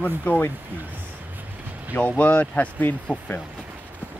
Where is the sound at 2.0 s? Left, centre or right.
Left.